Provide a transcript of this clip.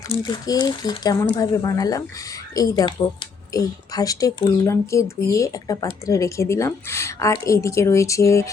প্রথম থেকে কি কেমনভাবে বানালাম, এই দেখো। এই ফার্স্টে কুলগুলানকে ধুয়ে একটা পাত্রে রেখে দিলাম। আর এইদিকে রয়েছে।